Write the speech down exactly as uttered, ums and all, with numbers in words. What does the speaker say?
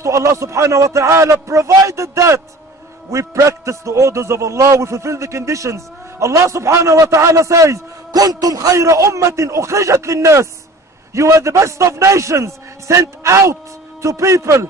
To Allah subhanahu wa ta'ala, provided that we practice the orders of Allah, we fulfill the conditions. Allah subhanahu wa ta'ala says, كُنْتُمْ خَيْرَ أُمَّةٍ أُخْرِجَتْ لِلنَّاسِ. You are the best of nations sent out to people.